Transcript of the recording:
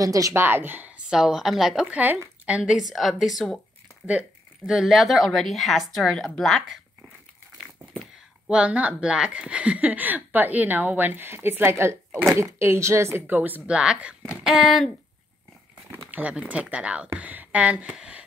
Vintage bag. So I'm like, okay. And the leather already has turned black. Well, not black, but you know, when it's like when it ages, it goes black. And let me take that out. And